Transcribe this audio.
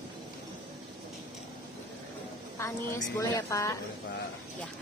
Pak Anies, boleh ya Pak? Boleh, Pak. Ya.